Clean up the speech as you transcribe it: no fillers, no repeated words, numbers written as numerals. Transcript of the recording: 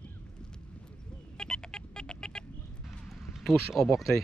Tuż obok tej